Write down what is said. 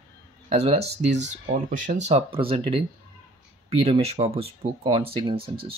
As well as these all questions are presented in P. Rameshbabu's book on signals and systems.